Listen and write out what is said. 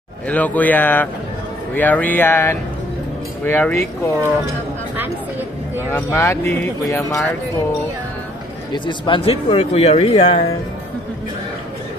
Hello, Kuya. Kuya Rian. Kuya Rico. Pansit. Mga Madi, Kuya Marco. This is pancit for Kuya Rian.